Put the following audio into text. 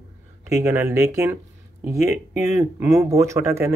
ठीक है ना। लेकिन ये मुंह बहुत छोटा करने।